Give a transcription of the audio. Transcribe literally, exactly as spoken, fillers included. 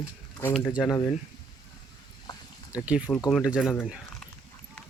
কমেন্টে জানাবেন। এটা কি ফুল কমেন্টে জানাবেন।